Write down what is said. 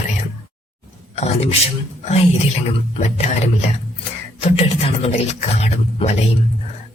പറയാം. ആ നിമിഷം ആ ഏരിയയിലെങ്ങും മറ്റാരുമില്ല. തൊട്ടടുത്താണെന്നുണ്ടെങ്കിൽ കാടും മലയും.